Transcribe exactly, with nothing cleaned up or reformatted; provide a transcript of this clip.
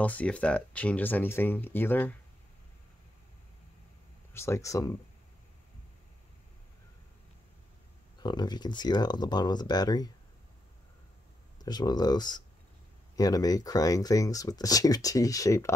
I'll see if that changes anything either. There's like some, I don't know if you can see that on the bottom of the battery. There's one of those anime crying things with the two T-shaped